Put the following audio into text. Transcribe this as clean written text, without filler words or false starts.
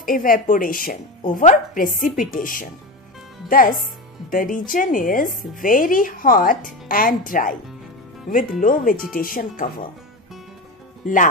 Evaporation over precipitation. Thus, the region is very hot and dry with low vegetation cover.